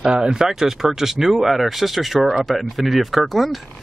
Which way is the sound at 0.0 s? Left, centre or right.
Right.